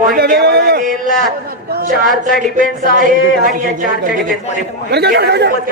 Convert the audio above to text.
Point घ्यावा लागेल. चारचा defence आहे आणि या चारच्या डिफेन्स मध्ये.